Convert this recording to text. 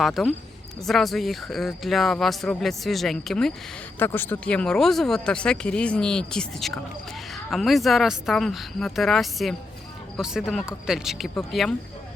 Зразу їх для вас роблять свіженькими. Також тут є морозиво та всякі різні тістечка. А ми зараз там на терасі посидимо, коктейльчики поп'ємо.